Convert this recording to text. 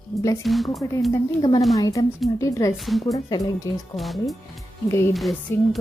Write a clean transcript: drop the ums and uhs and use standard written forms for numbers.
Plus ఇంకొకటి ఏంటంటే ఇంకా మనం ఐటమ్స్ బట్టి డ్రెస్సింగ్ కూడా సెలెక్ట్ చేసుకోవాలి. ఇంకా ఈ డ్రెస్సింగ్.